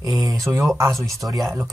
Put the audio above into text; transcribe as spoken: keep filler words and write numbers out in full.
Eh, subió a su historia lo que